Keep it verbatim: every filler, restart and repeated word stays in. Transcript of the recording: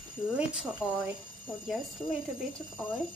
Little oil, or just a little bit of oil.